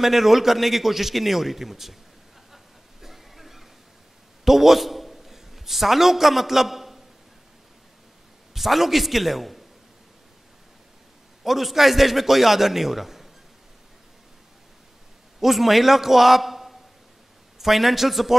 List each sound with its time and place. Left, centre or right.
0.0 s a man's voice: centre
2.5 s a sound: centre
4.5 s a man's voice: centre
8.5 s a man's voice: centre
11.4 s a man's voice: centre
15.4 s a man's voice: centre